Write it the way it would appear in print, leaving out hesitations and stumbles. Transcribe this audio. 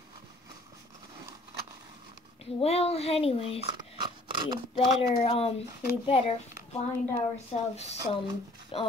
Well, anyways, we better find ourselves some.